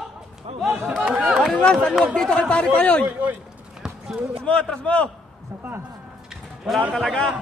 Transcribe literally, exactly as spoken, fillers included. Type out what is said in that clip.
Pare Rans, ang luwag dito kay Pare Payoy. Atras mo, atras mo. Isa pa. Wala talaga.